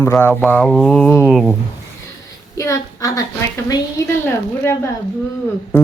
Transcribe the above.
రా బాబు. ఇది అదొక రకమైన లవ్ రా బాబు.